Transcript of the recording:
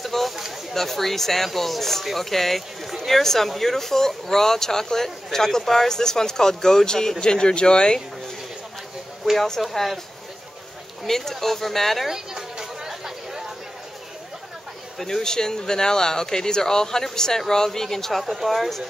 The free samples, okay? Here are some beautiful raw chocolate bars. This one's called Goji Ginger Joy. We also have Mint Over Matter, Venusian Vanilla. Okay, these are all 100% raw vegan chocolate bars.